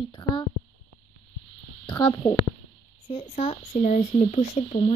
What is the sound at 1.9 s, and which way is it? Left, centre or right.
Speech, centre.